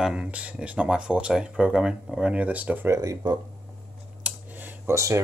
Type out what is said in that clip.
And it's not my forte, programming or any of this stuff really, but I've got a series.